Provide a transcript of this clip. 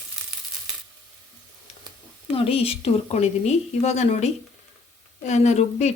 ನೋಡಿ, ಇಷ್ಟು ಹುರ್ಕೊಂಡಿದ್ದೀನಿ. ಇವಾಗ ನೋಡಿ, ನಾನು ರುಬ್ಬಿ.